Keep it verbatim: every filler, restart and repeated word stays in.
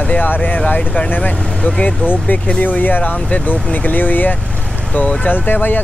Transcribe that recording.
मज़े आ रहे हैं राइड करने में, क्योंकि धूप भी खिली हुई है, आराम से धूप निकली हुई है। तो चलते हैं भाई।